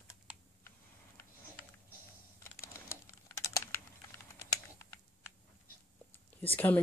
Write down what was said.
He's coming.